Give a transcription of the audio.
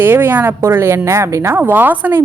தேவையான பொருள் என்ன அப்படின்னா வாசனை.